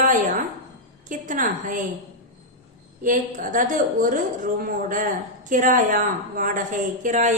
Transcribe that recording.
கிராயா கித்னா high? ஏக் அதாவது ஒரு ரூமோட, கிராயா வாடகை, கிராயா.